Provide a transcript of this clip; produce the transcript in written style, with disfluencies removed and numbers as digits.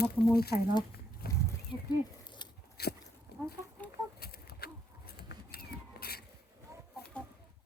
มาขโมยไข่เรา โอเค ไปไปไปไป